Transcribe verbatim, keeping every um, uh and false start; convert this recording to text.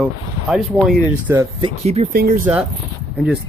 I just want you to just to keep your fingers up and just